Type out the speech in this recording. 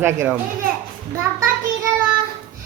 কিরম? বাবা কি গেল?